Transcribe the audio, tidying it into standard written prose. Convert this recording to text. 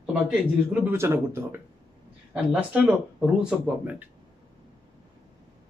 তোমাকে এই জিনিসগুলো বিবেচনা করতে হবে। অ্যান্ড লাস্ট হলো rules of government.